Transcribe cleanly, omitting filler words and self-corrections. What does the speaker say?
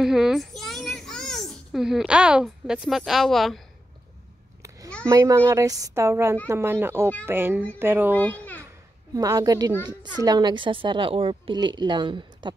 Oh, that's Makawa. May mga restaurant naman na open, pero maaga din silang nagsasara or pili lang.